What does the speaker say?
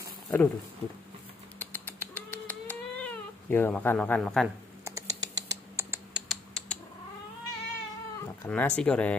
Aduh, aduh, aduh. Yo, makan, makan, makan. Makan nasi goreng.